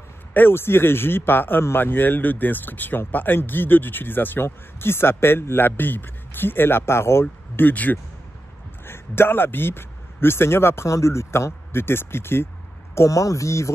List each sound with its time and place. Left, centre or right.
0.3 s speech: left
7.6 s speech: left
8.8 s speech: left
12.9 s speech: left